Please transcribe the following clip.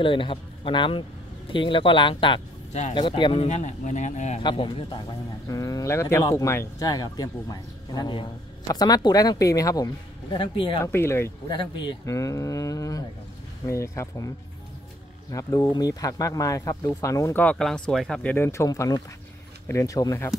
เลยนะครับเอาน้ำทิ้งแล้วก็ล้างตาก ใช่ แล้วก็เตรียม เหมือนอย่างนั้นแหละเหมือนอย่างนั้นเออ ครับผม คือตากไว้อย่างนั้น แล้วก็เตรียมปลูกใหม่ ใช่ครับเตรียมปลูกใหม่แค่นั้นเอง ครับสามารถปลูกได้ทั้งปีไหมครับผม ปลูกได้ทั้งปีครับ ทั้งปีเลย ปลูกได้ทั้งปี ใช่ครับ นี่ครับผมนะครับดูมีผักมากมายครับ ดูฝั่งนู้นก็กำลังสวยครับเดี๋ยวเดินชมฝั่งนู้นไปเดี๋ยวเดินชมนะครับ